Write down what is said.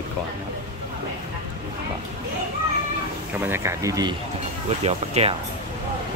ก่อนนะครับ กับบรรยากาศดีๆนะครับก๋วยเตี๋ยวป้าแก้ว